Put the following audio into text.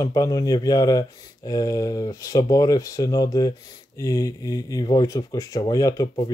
Panu niewiarę w sobory, w synody i w ojców Kościoła. Ja to